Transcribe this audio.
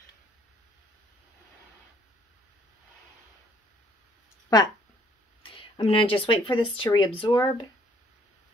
But I'm going to just wait for this to reabsorb.